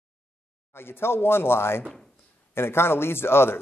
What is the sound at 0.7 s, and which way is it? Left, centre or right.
A man's voice, left.